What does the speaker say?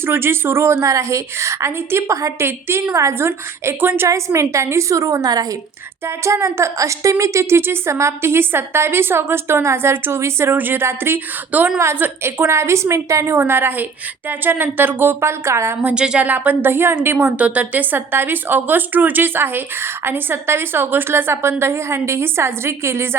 रोजी सुरू होणार आहे आणि ती पहाटे 3 वाजून 39 मिनिटांनी सुरू होणार आहे. त्याच्यानंतर अष्टमी तिथीची समाप्ती ही 27 ऑगस्ट 2024 रोजी रात्री 2 वाजून 19 मिनिटांनी होणार आहे. त्याच्यानंतर गोपाल काळा म्हणजे ज्याला आपण दहीहंडी म्हणतो, तर ते 27 ऑगस्ट रोजीच आहे आणि 27 ऑगस्टलाच आपण दहीहंडी ही साजरी केली जाते.